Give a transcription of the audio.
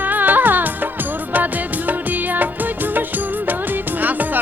তোর বাদে জুড়িয়া থইচুং সুন্দরী। আচ্ছা।